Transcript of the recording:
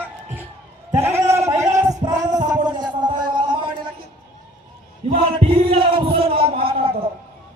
తెలంగాణ మైదాన ప్రాంతం సపోర్ట్ చేస్తారా ఇవాళ లంబాడీలకి? ఇవాళ టీవీలలో కూర్చొని వాళ్ళు మాట్లాడతారు.